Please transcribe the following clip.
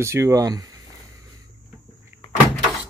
Is you